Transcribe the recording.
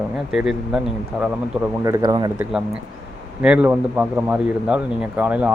தேடி இருந்தால் நீங்கள் தாராளமாக தொடர்பு கொண்டு எடுக்கிறவங்க எடுத்துக்கலாமுங்க. நேரில் வந்து பார்க்குற மாதிரி இருந்தால் நீங்கள் காலையில்.